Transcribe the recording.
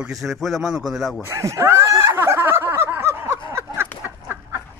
Porque se le fue la mano con el agua.